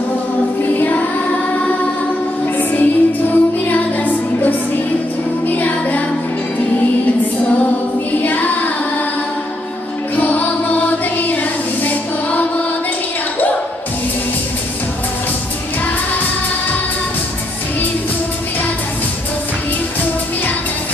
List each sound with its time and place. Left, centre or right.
0.7 s music: left
2.7 s music: left
8.2 s child singing: left
10.1 s music: left